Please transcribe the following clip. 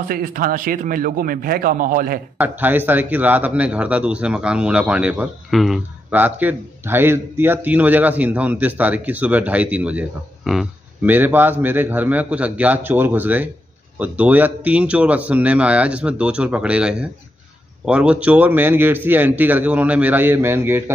से इस थाना क्षेत्र में लोगों में भय का माहौल है। 28 तारीख की रात अपने घर था दूसरे मकान मूंढापांडे पर। रात के 2:30 या 3 बजे का सीन था, 29 तारीख की सुबह 2:30-3 बजे का। मेरे पास मेरे घर में कुछ अज्ञात चोर घुस गए और 2 या 3 चोर बस सुनने में आया, जिसमें 2 चोर पकड़े गए हैं। और वो चोर मेन गेट से एंट्री करके उन्होंने मेरा ये मेन गेट का